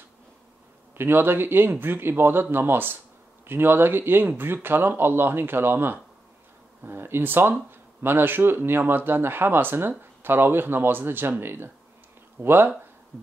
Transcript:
Dunyodagi eng buyuk ibodat namoz. Dunyodagi eng buyuk kalom Allohning kalomi. Inson mana shu ne'matlarni hammasini taroveh namozida jamlaydi. Va.